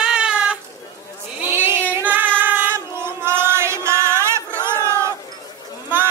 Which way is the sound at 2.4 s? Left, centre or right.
Right.